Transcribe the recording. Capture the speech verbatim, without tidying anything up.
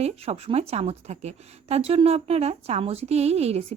সবসময় চামচ থাকে, তার জন্য আপনারা চামচ দিয়েই এই রেসিপি।